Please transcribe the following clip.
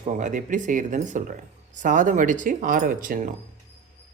அது எப்படி செய்கிறதுன்னு சொல்கிறேன். சாதம் வடித்து ஆற வச்சிடணும்.